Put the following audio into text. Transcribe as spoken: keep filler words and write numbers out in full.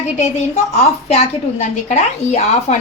Packet అయితే ఇంకో half packet ఉందండి ఇక్కడ. ఈ హాఫ్.